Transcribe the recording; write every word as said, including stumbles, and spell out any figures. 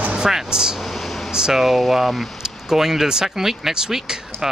France. So um, going into the second week next week.